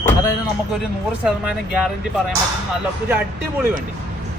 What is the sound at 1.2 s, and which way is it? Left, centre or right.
Speech, centre.